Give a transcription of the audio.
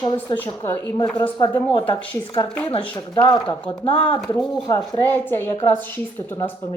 Листочок, і ми розкладемо так шість картиночок, да, отак, одна, друга, третя, якраз шість тут у нас поміщається.